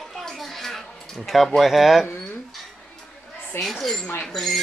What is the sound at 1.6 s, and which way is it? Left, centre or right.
Speech, centre.